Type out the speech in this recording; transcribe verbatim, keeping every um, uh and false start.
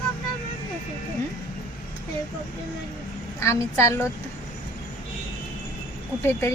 हं? आम्ही चाललो कुठेतरी.